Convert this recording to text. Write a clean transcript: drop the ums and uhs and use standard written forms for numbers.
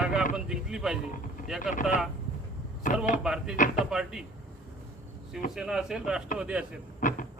जागा आपण जिंकली पाहिजे. याकरता सर्व भारतीय जनता पार्टी, शिवसेना असेल, राष्ट्रवादी असेल.